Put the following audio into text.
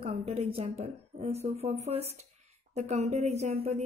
Counterexample. So for first, the counter example.